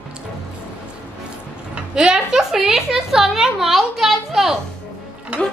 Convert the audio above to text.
You have to finish it from your mouth also.